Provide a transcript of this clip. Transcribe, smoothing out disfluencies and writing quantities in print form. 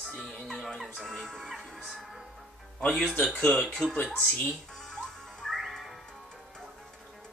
See any items I'm able to use. I'll use the Koopa Tea.